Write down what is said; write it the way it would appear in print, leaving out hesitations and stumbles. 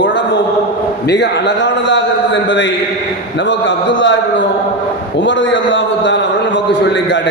குணமும் மிக அழகானதாக இருந்தது என்பதை நமக்கு அப்துல்லா இப்னு உமர் ரலியல்லாஹு தஆலா அவர்கள் நமக்கு சொல்லி காட்டுகிறார்.